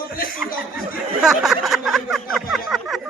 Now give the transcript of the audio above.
कापतीस की कापायला.